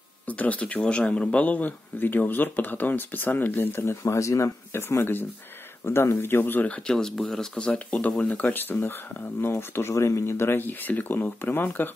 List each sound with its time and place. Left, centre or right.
0.3 s a man's voice: left
4.0 s a man's voice: left
6.7 s a man's voice: centre; by 11.9 s left